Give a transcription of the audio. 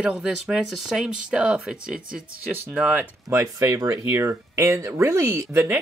All this, man. It's the same stuff. It's just not my favorite here. And really, the next